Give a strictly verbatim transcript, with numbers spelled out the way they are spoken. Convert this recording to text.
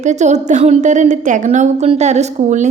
చూస్తూ ఉంటారండి, తెగ నవ్వుకుంటారు స్కూల్.